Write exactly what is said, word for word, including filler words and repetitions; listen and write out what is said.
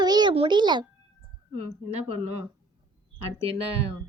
Video முடியல. ம், என்ன பண்ணணும் அடுத்து என்ன?